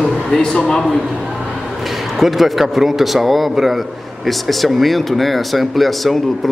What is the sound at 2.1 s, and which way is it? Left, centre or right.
Speech, centre.